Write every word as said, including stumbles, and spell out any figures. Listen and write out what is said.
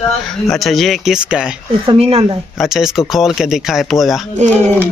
अच्छा, ये किसका है? ये समीना दा है। अच्छा, इसको खोल के दिखाए पूरा। ये।